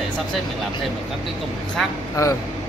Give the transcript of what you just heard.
Để sắp xếp mình làm thêm được các cái công việc khác.